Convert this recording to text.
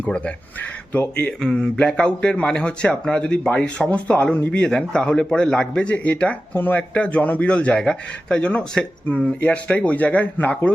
করে দেয়। তো ব্ল্যাকআউটের মানে হচ্ছে আপনারা যদি বাড়ির সমস্ত আলো নিভিয়ে দেন তাহলে পরে লাগবে যে এটা কোনো একটা জনবিরল জায়গা, তাই জন্য সে এয়ার স্ট্রাইক ওই জায়গায় না করেও।